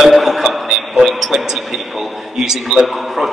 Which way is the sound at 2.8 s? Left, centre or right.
Centre.